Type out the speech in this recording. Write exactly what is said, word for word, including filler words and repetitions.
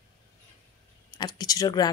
আর কিছুটা।